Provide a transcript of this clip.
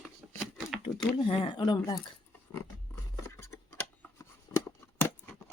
একটু তুল, হ্যাঁ ওরম রাখ।